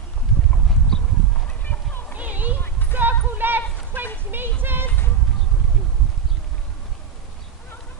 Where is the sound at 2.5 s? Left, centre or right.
Left.